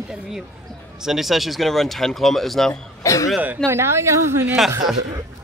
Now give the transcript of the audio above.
Interview. Cindy says she's going to run 10 kilometers now. Oh, really? No, now no.